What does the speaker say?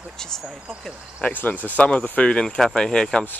Which is very popular. Excellent. So some of the food in the cafe here comes